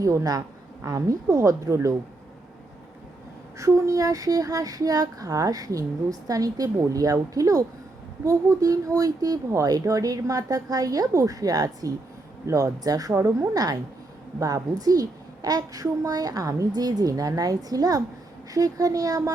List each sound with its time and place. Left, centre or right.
0.0 s speech: right
3.6 s speech: right